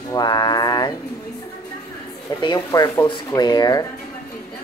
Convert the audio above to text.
One. Ito yung purple square.